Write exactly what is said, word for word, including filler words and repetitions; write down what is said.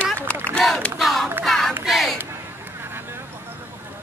หนึ่งสองสามสี่